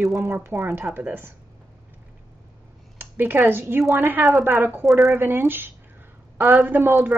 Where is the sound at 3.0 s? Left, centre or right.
Right.